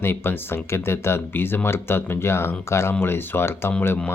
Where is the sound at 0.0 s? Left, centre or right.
Left.